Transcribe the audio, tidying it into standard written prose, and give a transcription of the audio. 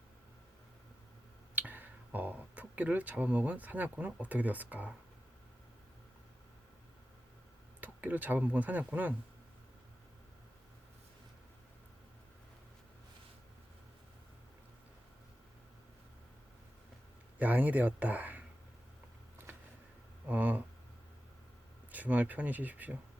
토끼를 잡아먹은 사냥꾼은 어떻게 되었을까? 토끼를 잡아먹은 사냥꾼은 양이 되었다. 주말 편히 쉬십시오.